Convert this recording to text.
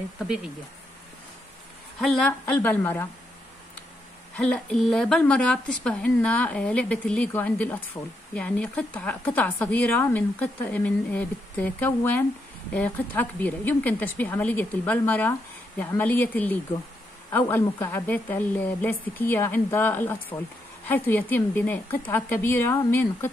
طبيعية. هلا البلمرة، هلا البلمرة بتشبه عنا لعبة الليجو عند الأطفال، يعني قطع صغيرة من بتكون قطعة كبيرة. يمكن تشبيه عملية البلمرة بعملية الليجو أو المكعبات البلاستيكية عند الأطفال، حيث يتم بناء قطعة كبيرة من.